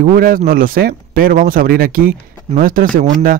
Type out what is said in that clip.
Figuras, no lo sé, pero vamos a abrir aquí nuestra segunda.